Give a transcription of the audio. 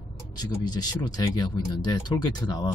지금 이제 신호 대기하고 있는데 톨게이트 나와.